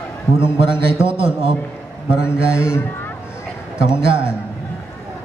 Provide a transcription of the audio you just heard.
Punong Barangay Doton of Barangay Camanggaan.